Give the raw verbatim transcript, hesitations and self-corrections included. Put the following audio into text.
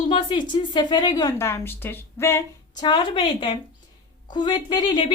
Bulması için sefere göndermiştir ve Çağrı Bey de kuvvetleriyle.